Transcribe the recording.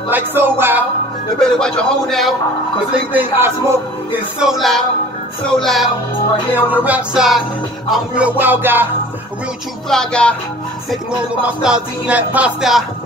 Like so wild, you better watch your hole now, cause anything I smoke is so loud, so loud. Right here on the rap side, I'm a real wild guy, a real true fly guy. Sick and roll with my styles, eating that pasta.